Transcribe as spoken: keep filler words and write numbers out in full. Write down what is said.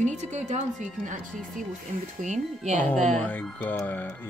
You need to go down so you can actually see what's in between. Yeah, there. Oh my god.